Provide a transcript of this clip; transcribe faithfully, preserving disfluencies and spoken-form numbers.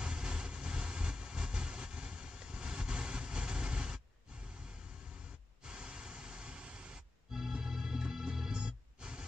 (no speech)